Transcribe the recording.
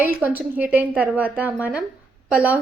Oil కొంచెం heat అయిన తర్వాత మనం పలావ్.